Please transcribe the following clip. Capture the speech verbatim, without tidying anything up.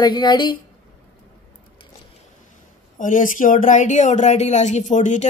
Tracking I D और ये इसकी order I D है। Order I D की लास्ट की फोर डिजिट है।